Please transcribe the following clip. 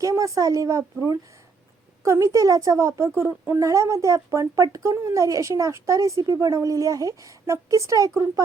मसाले वापरून, कमी तेलाचा वापर करून उन्हाळ्यामध्ये आपण पटकन होणारी अशी नाश्ता रेसिपी बनवलेली आहे. नक्कीच ट्राय करून पहा.